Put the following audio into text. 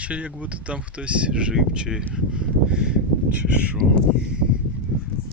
Чи як будто там хтось жив, чи що.